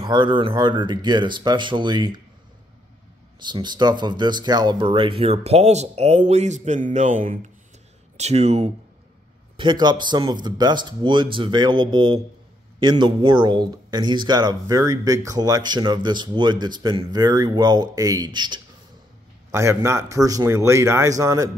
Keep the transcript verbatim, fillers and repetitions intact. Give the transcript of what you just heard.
Harder and harder to get, especially some stuff of this caliber right here. Paul's always been known to pick up some of the best woods available in the world, and he's got a very big collection of this wood that's been very well aged. I have not personally laid eyes on it.